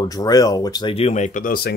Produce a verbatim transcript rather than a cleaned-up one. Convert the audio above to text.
Drill, which they do make, but those things